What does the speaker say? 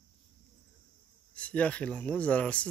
Siyah yılan da zararsız.